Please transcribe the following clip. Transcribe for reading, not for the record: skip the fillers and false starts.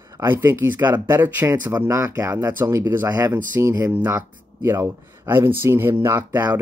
I think he's got a better chance of a knockout, and that's only because I haven't seen him knocked, you know, I haven't seen him knocked out.